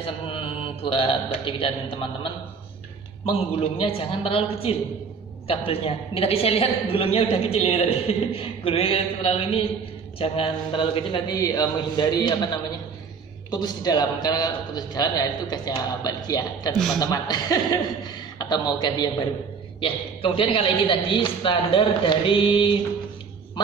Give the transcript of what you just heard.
Pesan buat Mbak Dewi dan teman-teman, menggulungnya jangan terlalu kecil kabelnya. Ini tadi saya lihat gulungnya udah kecil ini tadi. Gulungnya terlalu ini jangan terlalu kecil, nanti menghindari apa namanya putus di dalam, karena putus di dalam ya itu tugasnya Mbak Lydia dan teman-teman. Atau mau ganti yang baru ya. Kemudian kalau ini tadi standar dari.